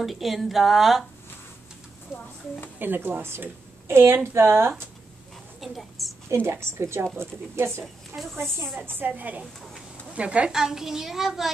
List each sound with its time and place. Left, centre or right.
0.0 s speech: centre
2.1 s a child's voice: centre
2.8 s speech: right
5.6 s a sound: centre
6.3 s speech: right
8.7 s a woman's voice: right
10.5 s a child's voice: centre